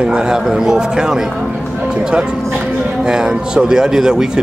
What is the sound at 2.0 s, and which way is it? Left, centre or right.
Music, centre.